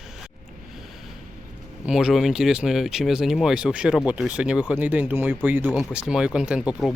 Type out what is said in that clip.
Може, вам интересно, чим я занимаюсь. Вообще работаю. Сьогодні вихідний день, думаю, поїду вам поснімаю контент, попробую.